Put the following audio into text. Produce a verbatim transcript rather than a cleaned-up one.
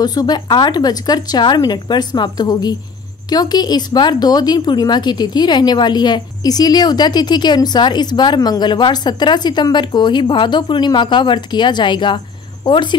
सुबह आठ बजकर चार मिनट पर समाप्त होगी। क्योंकि इस बार दो दिन पूर्णिमा की तिथि रहने वाली है, इसीलिए उदय तिथि के अनुसार इस बार मंगलवार सत्रह सितंबर को ही भादो पूर्णिमा का व्रत किया जाएगा। और श्री।